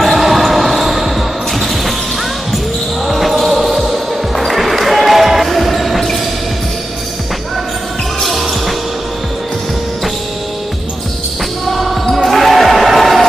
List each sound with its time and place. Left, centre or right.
0.0 s basketball bounce: centre
3.1 s basketball bounce: centre
8.2 s basketball bounce: centre
11.7 s basketball bounce: centre